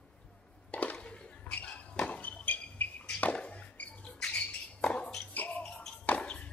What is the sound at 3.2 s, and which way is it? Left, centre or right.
Music, left.